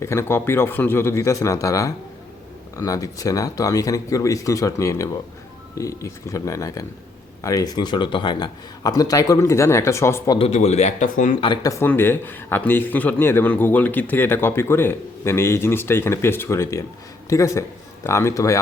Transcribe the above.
এখানে কপির অপশন যেহেতু দিতেছে না তারা, না দিচ্ছে না, তো আমি এখানে কী করবো, স্ক্রিনশট নিয়ে নেব। এই স্ক্রিনশট নেয় না কেন? আর এই স্ক্রিনশটও তো হয় না। আপনি ট্রাই করবেন কি জানেন, একটা সহজ পদ্ধতি বলে দিই। একটা ফোন আরেকটা ফোন দিয়ে আপনি স্ক্রিনশট নিয়ে যেমন গুগল কি থেকে এটা কপি করে দেন এই জিনিসটা এখানে পেস্ট করে দিন, ঠিক আছে? তো আমি তো ভাই।